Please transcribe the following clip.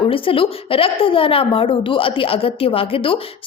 ಉಳಿಸಲು ರಕ್ತದಾನ ಮಾಡುವುದು ಅತಿ ಅಗತ್ಯವಾಗಿದ್ದು.